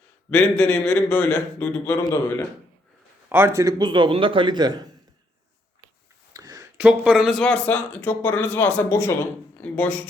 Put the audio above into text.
Benim deneyimlerim böyle. Duyduklarım da böyle. Arçelik buzdolabında kalite. Çok paranız varsa Bosch alın. Bosch.